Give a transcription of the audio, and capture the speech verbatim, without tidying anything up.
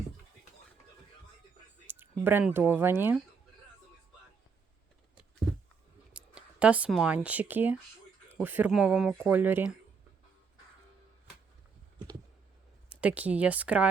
Брендовані. Тасманчики у фірмовому кольорі. Такі яскраві.